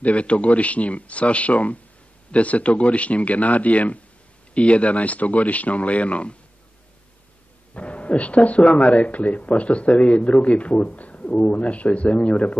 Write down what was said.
Devetogodišnjim Sašom, desetogodišnjim Genadijem i 11-godišnjom Lenom. Šta su vama rekli, pošto ste vi drugi put u našoj zemlji, u